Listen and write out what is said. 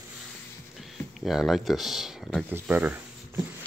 Yeah, I like this. I like this better.